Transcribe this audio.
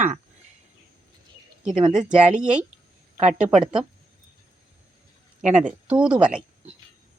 இது வந்து ஜலியை கட்டுப்படுத்தும் எனது தூதுவளை.